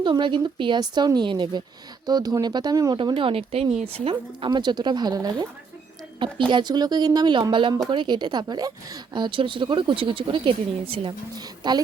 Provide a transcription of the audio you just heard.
তোমরা কিন্তু পেঁয়াজটাও নিয়ে নেবে। তো ধনেপাতা আমি মোটামুটি অনেকটাই নিয়েছিলাম, আমার যতটা ভালো লাগে। আর পেঁয়াজগুলোকে কিন্তু আমি লম্বা লম্বা করে কেটে তারপরে ছোটো ছোটো করে কুচি কুচি করে কেটে নিয়েছিলাম। তাহলে।